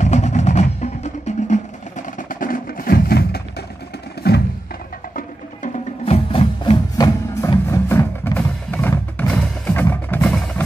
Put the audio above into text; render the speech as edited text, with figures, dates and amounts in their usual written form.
(no speech)